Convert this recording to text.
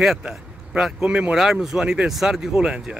Reta, para comemorarmos o aniversário de Rolândia.